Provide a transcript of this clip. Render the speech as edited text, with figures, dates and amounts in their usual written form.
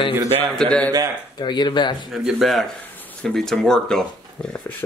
Get it back. Gotta get it back. Gotta get it back. Gotta get it back. It's gonna be some work though. Yeah, for sure.